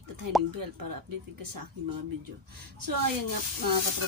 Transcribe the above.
The tiny bell para updated ka sa aking mga video. So ayan nga mga katropa.